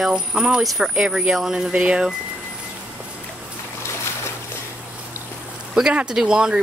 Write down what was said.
I'm always forever yelling in the video. We're gonna have to do laundry.